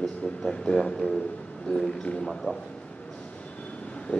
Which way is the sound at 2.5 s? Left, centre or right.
Left.